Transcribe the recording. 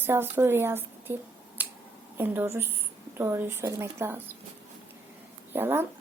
Yazdı öyle yazdı diyeyim. En doğruyu söylemek lazım. Yalan.